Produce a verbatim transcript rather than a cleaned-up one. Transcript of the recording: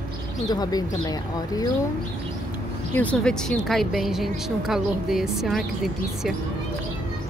O do Robinho também é Oreo. E um sorvetinho cai bem, gente, num calor desse. Ai, que delícia.